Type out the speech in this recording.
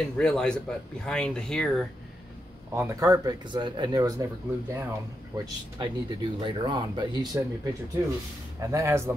Didn't realize it, but behind here on the carpet, because I knew it was never glued down, which I need to do later on, but he sent me a picture too, and that has the